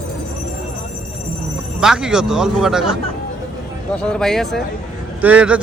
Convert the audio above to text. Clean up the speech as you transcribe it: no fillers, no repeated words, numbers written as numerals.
বাকি কত? অল্প টাকা। 10,000 ভাই আছে। তো এটা।